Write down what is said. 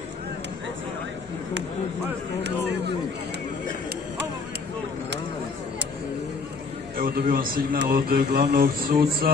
Evo, dobivam signal od glavnog suca.